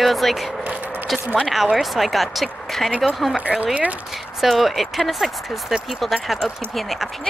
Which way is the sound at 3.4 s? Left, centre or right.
Right.